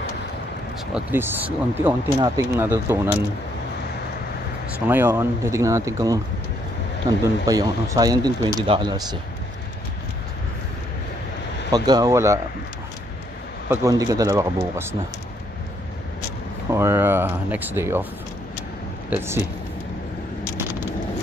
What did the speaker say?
So at least unti-unti nating natutunan. So ngayon, titignan natin kung nandun pa yung, sayang din $20 eh. Pag wala, pag hindi ko dalawa ka bukas na. Or next day off. Let's see.